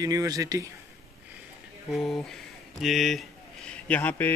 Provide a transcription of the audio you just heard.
University वो ये यहाँ पे।